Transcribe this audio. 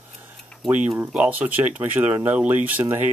We also check to make sure there are no leaves in the head.